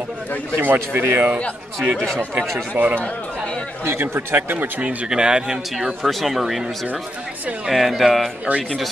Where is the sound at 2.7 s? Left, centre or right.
Right.